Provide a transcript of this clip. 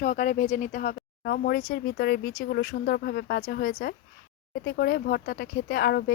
সহকারে ভেজে নিতে হবে। মরিচের ভিতরে বিচিগুলো সুন্দরভাবে ভাজা হয়ে যায়, এতে করে ভর্তাটা খেতে আরও।